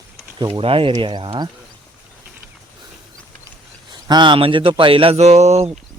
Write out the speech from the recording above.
केवढा एरिया आहे हा. हा, म्हणजे तो पहिला जो.